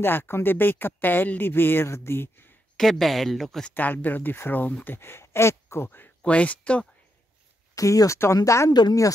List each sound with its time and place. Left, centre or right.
0.0 s speech: left
1.9 s speech: left
2.8 s speech: centre
3.7 s speech: left
4.9 s speech: left
5.9 s speech: left
6.2 s speech: left
7.8 s speech: left
8.2 s speech: left